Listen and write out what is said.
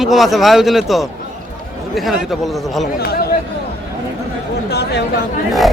কম আছে ভাই, ওই জন্যই তো। এখানে দুটো বলদ আছে ভালো মানে।